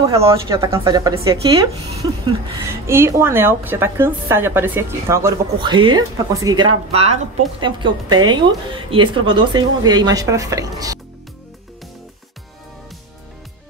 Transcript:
O relógio que já tá cansado de aparecer aqui. E o anel que já tá cansado de aparecer aqui. Então agora eu vou correr pra conseguir gravar no pouco tempo que eu tenho. E esse provador vocês vão ver aí mais pra frente.